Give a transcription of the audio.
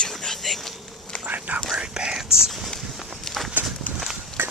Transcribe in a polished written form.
Do nothing. I'm not wearing pants.